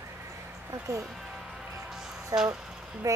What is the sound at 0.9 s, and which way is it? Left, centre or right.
Speech, right.